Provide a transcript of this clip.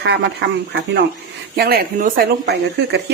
พามาทำค่ะพี่น้อง อย่างแรกที่หนูใส่ลงไปก็คือกระเทียม